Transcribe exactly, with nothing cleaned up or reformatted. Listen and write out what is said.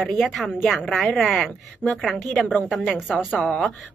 ริยธรรมอย่างร้ายแรง เมื่อครั้งที่ดำรงตำแหน่งสส.